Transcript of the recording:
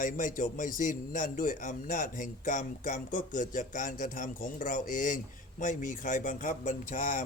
ไม่จบไม่สิ้น นั่นด้วยอำนาจแห่งกรรม กรรมก็เกิดจากการกระทำของเราเอง ไม่มีใครบังคับบัญชา